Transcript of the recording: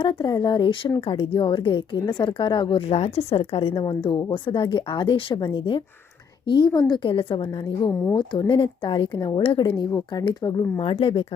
ಹತ್ರ ಎಲ್ಲ ration card ಇದೆಯೋ ಅವ್ರಿಗೆ ಕೇಂದ್ರ ಸರ್ಕಾರ ಹಾಗೂ ರಾಜ್ಯ ಸರ್ಕಾರದಿಂದ ಒಂದು ಹೊಸದಾಗಿ ಆದೇಶ ಬಂದಿದೆ. ಈ ಒಂದು ಕೆಲಸವನ್ನು ನೀವು 31ನೇ ತಾರೀಕಿನ ಒಳಗಡೆ ನೀವು ಖಂಡಿತವಾಗ್ಲೂ ಮಾಡಲೇಬೇಕಾಗುತ್ತೆ.